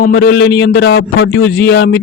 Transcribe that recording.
અમરેલીની અંદર આ ફાટ્યું. જી આ.